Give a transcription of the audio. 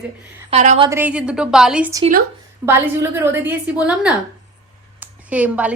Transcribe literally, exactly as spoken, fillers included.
আর আমাদের এই যে দুটো বালিশ ছিল, বালিশগুলোকে রোদে দিয়েছি বললাম না, সেই বালিশ।